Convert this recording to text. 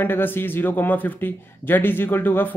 ہیگا C 0، 50، Z is equal to ہیگا۔